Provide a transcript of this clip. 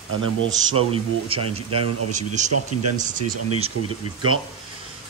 And then we'll slowly water change it down, obviously with the stocking densities on these koi that we've got.